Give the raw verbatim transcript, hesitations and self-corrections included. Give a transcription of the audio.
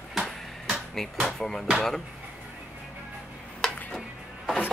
Neat platform on the bottom.